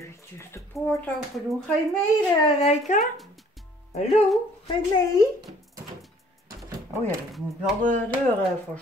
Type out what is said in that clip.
Eventjes de poort open doen. Ga je mee, Rijka? Hallo, ga je mee? Oh ja, ik moet wel de deur voor.